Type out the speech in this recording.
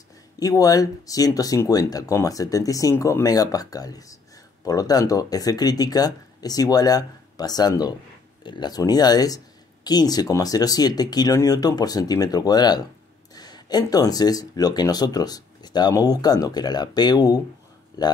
Igual 150,75 megapascales. Por lo tanto, F crítica es igual a, pasando las unidades, 15,07 kilonewton por centímetro cuadrado. Entonces, lo que nosotros estábamos buscando, que era la PU, la